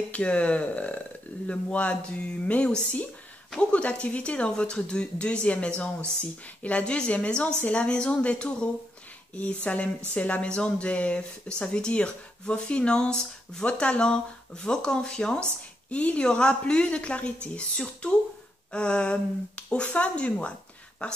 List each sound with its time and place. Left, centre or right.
0.1 s speech: centre